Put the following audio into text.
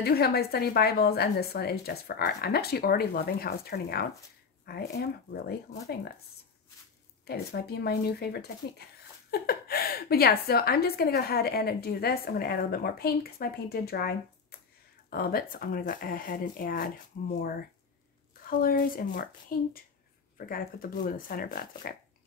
I do have my study Bibles, and this one is just for art. I'm actually already loving how it's turning out. I am really loving this. Okay, this might be my new favorite technique. But yeah, so I'm just gonna go ahead and do this. I'm gonna add a little bit more paint because my paint did dry a little bit. So I'm gonna go ahead and add more colors and more paint. Forgot I put the blue in the center, but that's okay.